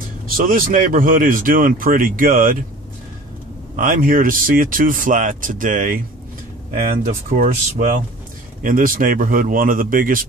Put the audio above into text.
So this neighborhood is doing pretty good. I'm here to see a two flat today. And of course, well, in this neighborhood, one of the biggest